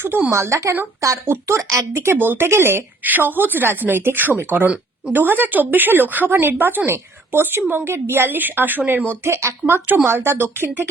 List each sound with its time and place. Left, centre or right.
0.3 s speech: right
1.0 s speech: right
2.1 s speech: right
3.0 s speech: right
9.0 s speech: right